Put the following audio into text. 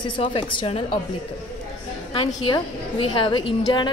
Of external oblique. And here we have an internal.